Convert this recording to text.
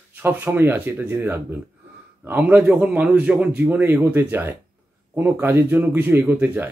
সব সময় আছে, এটা জেনে রাখবেন। আমরা যখন মানুষ যখন জীবনে এগোতে চায়, কোনো কাজের জন্য কিছু এগোতে চায়।